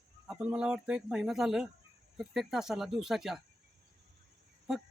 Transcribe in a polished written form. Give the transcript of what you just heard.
आपण मला वाटतं एक महिना झालं प्रत्येक तासाला दिवसाच्या फक्त.